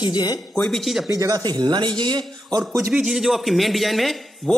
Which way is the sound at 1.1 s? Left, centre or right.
Right.